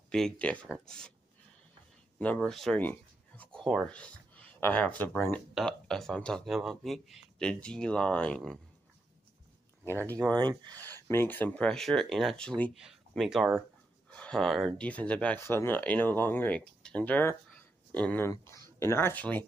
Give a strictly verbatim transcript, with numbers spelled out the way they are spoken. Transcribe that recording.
Big difference. Number three, of course, I have to bring it up if I'm talking about me, the D-line. Can our D-line make some pressure and actually make our, our defensive backs no longer a contender? And then, and actually,